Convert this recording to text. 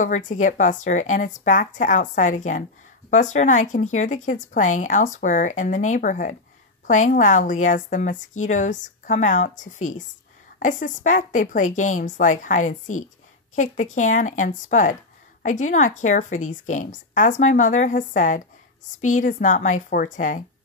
Over to get Buster, and it's back to outside again. Buster and I can hear the kids playing elsewhere in the neighborhood, playing loudly as the mosquitoes come out to feast. I suspect they play games like hide and seek, kick the can, and spud. I do not care for these games. As my mother has said, speed is not my forte.